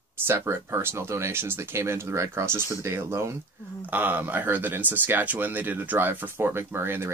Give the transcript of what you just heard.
separate personal donations that came into the Red Cross just for the day alone. Mm-hmm. I heard that in Saskatchewan they did a drive for Fort McMurray and they